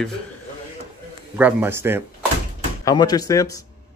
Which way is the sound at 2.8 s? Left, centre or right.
Centre.